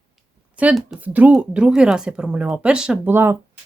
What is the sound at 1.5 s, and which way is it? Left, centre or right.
Speech, centre.